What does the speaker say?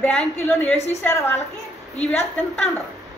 బ్యాంకులో వేసేసారు వాళ్ళకి, ఈవేళ తింటాండ్రు.